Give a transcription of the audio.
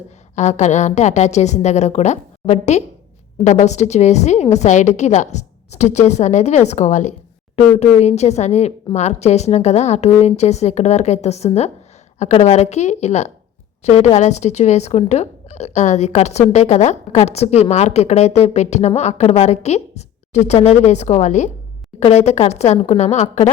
అంటే అటాచ్ చేసిన దగ్గర కూడా. కాబట్టి డబల్ స్టిచ్ వేసి ఇంకా సైడ్కి ఇలా స్టిచ్చెస్ అనేది వేసుకోవాలి. 2 2 ఇంచెస్ అని మార్క్ చేసినాం కదా, ఆ 2 ఇంచెస్ ఎక్కడి వరకు అయితే వస్తుందో అక్కడ వరకు ఇలా స్ట్రైట్గా అలా స్టిచ్ వేసుకుంటూ, అది కట్స్ ఉంటాయి కదా, కట్స్కి మార్క్ ఎక్కడైతే పెట్టినామో అక్కడ వరకు స్టిచ్ అనేది వేసుకోవాలి. ఎక్కడైతే కట్స్ అనుకున్నామో అక్కడ.